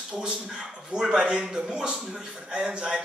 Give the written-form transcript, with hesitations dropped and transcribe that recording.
Posten, obwohl bei denen der Moos natürlich von allen Seiten.